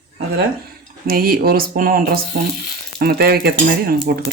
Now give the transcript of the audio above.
அதில் நெய் ஒரு ஸ்பூனோ 1.5 ஸ்பூன் நம்ம தேவைக்கேற்ற மாதிரி நம்ம போட்டுக்கலாம்.